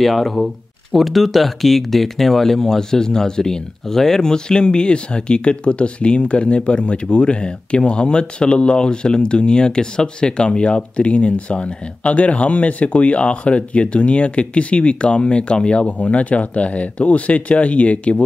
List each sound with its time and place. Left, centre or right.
0.0 s speech: centre; by 15.9 s left
16.0 s speech: left